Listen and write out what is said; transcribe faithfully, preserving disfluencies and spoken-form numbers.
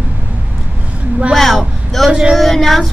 Well, those are the announcements.